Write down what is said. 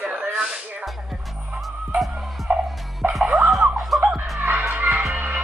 They're not, you're not gonna.